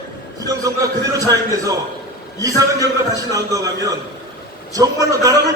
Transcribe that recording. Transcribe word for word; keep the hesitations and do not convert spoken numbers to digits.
부정선거가 그대로 자행돼서 이상한 결과가 다시 나온다고 하면 정말로 나라를.